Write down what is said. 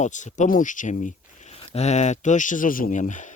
Pomóżcie mi. To jeszcze zrozumiem.